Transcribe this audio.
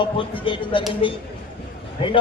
పూర్తి చేయడం జరిగింది. రెండవ.